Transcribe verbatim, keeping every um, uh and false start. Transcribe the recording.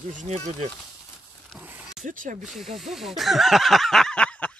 Już nie będzie. Życzę, jakby się gazował.